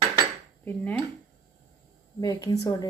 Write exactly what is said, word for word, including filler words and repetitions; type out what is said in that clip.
പിന്നെ baking soda.